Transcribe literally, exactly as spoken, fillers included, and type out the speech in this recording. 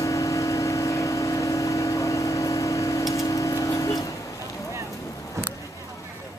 (no speech)